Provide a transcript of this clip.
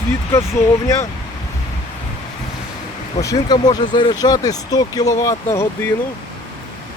Підсвітка зовня. Машинка може заряджати 100 кВт на годину.